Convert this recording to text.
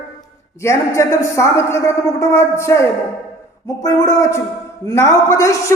ధ్యానం చేద్దాం. సామెతల గ్రంథం 1వ అధ్యాయము 33వ వచనం. నా ఉపదేశం.